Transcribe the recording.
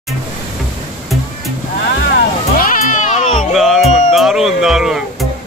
দারুণ দারুণ দারুণ দারুণ।